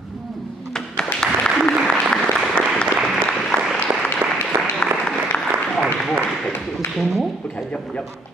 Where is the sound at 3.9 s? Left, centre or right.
Right.